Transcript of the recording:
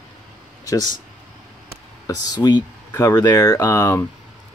Just a sweet cover there.